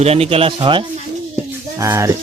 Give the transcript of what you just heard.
নুরানি class হয়। আর।